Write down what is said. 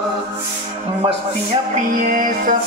मस्तियाँ पिए सब।